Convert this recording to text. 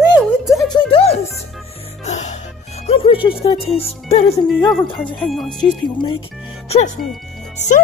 Real, it actually does. I'm pretty sure it's gonna taste better than the other kinds of eggnogs these people make. Trust me. So.